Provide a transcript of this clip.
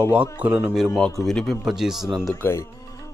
వాక్కులను మీరు మాకు వినిపింపజేసినందుకై.